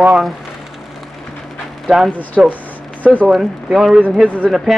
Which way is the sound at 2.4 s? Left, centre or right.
Centre.